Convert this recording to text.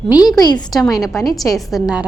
మీకు ఇష్టమైన పని చేస్తున్నారా?